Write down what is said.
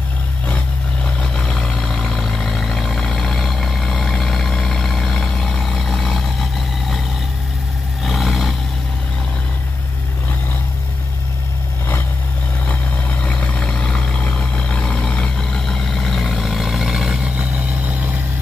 (no speech)